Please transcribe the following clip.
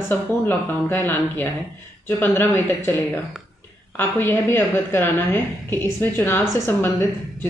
संपूर्ण लॉकडाउन का ऐलान किया है, जो 15 मई तक चलेगा। आपको यह भी अवगत कराना है कि इसमें चुनाव से संबंधित।